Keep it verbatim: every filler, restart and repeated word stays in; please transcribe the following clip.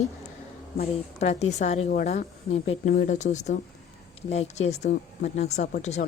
మరి ప్రతిసారి కూడా నేను పెట్టిన వీడియో చూస్తూ, లైక్ చేస్తూ, మరి నాకు సపోర్ట్ చేసే.